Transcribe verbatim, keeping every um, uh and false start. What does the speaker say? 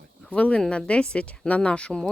Хвилин на десять на нашому.